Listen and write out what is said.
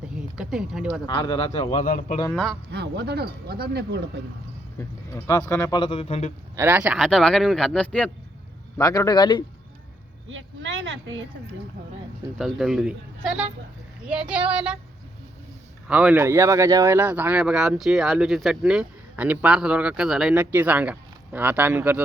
हे कते थंडी वाजत. अर्ध्या रात्री वादाड पडन ना. हा, वदाड वदाड नाही पडलं पाहिजे. कास का नाही पडत ते थंडीत? अरे, अशा हाता भाकर घेऊन खात नसते, भाकर कुठे घाली. एक नाही ना, ते याच घेऊन खाऊ राहिले. चाल चाल. चला या जेवायला. हा मंडळी, या बघा जेवायला. सांगा बघा, आमची आलूची चटणी आणि पार्सल का झालाय नक्की सांगा. आता आम्ही करतो.